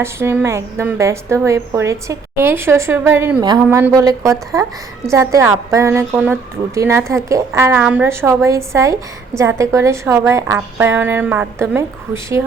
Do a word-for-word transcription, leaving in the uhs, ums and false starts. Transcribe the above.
শাশুড়ি মা একদম ব্যস্ত হয়ে পড়েছে। এর শ্বশুরবাড়ির মেহমান বলে কথা, যাতে আপ্যায়নে কোনো ত্রুটি না থাকে। আর আমরা সবাই চাই যাতে করে সবাই আপ্যায়নের মাধ্যমে খুশি।